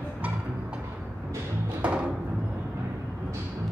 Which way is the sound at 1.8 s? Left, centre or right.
Centre.